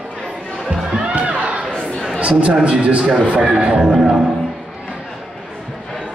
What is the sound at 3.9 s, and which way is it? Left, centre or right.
Speech, right.